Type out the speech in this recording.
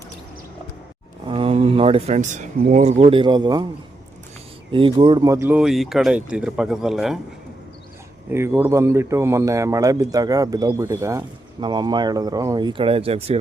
ನೋಡಿ ಫ್ರೆಂಡ್ಸ್, ಮೂರು ಗೂಡು ಇರೋದು. ಈ ಗೂಡು ಮೊದಲು ಈ ಕಡೆ ಇತ್ತು, ಇದ್ರ ಪಕ್ಕದಲ್ಲೇ. ಈ ಗೂಡು ಬಂದುಬಿಟ್ಟು ಮೊನ್ನೆ ಮಳೆ ಬಿದ್ದಾಗ ಬಿದ್ದೋಗ್ಬಿಟ್ಟಿದೆ. ನಮ್ಮಮ್ಮ ಹೇಳಿದ್ರು ಈ ಕಡೆ ಜಗ್ಸಿ.